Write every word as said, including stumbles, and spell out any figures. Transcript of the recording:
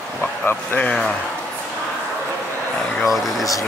Walk up there and go to this.